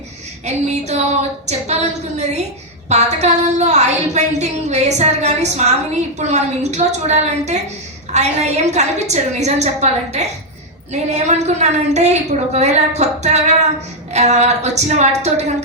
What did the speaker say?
And మీతో చెప్పాలనుకున్నది, పాతకాలంలో ఆయిల్ పెయింటింగ్ వేశారు కానీ స్వామిని ఇప్పుడు మనం ఇంట్లో చూడాలంటే ఆయన ఏం కనిపించడు. నిజం చెప్పాలంటే నేనేమనుకున్నానంటే ఇప్పుడు ఒకవేళ కొత్తగా వచ్చిన వాటితోటి కనుక.